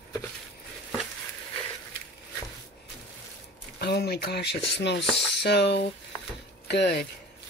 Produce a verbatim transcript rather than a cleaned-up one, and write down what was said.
Oh my gosh, it smells so good.